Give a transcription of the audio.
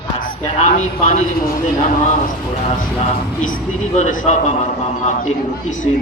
আজকে আমি পানির মধ্যে নামাজ পড়ে আসলাম। স্ত্রী বলে সব আমার বাম হাত, এগুলো কিছুই।